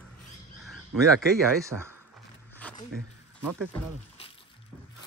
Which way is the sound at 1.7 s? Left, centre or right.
Right.